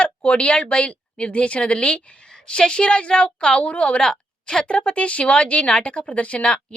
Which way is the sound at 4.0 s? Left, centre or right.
Centre.